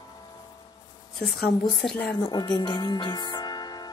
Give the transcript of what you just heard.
Siz ham bu sirlarni o'rganganingiz.